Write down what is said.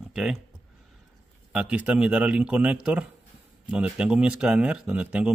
Ok. Aquí está mi Datalink Connector, donde tengo mi escáner, donde tengo